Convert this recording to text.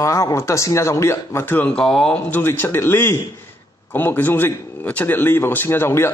Hóa học là sinh ra dòng điện và thường có dung dịch chất điện ly, có một cái dung dịch chất điện ly và có sinh ra dòng điện.